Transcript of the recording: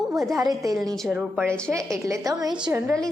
વધારે તેલની જરૂર પડે છે, એટલે તમે જનરલી